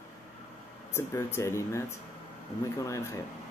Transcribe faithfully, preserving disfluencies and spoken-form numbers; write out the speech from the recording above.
تبعوا التعليمات وما يكون غير خير.